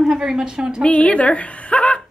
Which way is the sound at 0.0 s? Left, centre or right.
Centre.